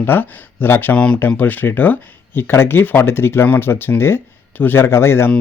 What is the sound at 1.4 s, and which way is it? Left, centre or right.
Speech, left.